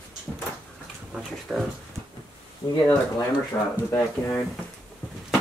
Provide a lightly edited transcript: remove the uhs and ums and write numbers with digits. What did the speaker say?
Watch your step. You can get another glamour shot of the backyard.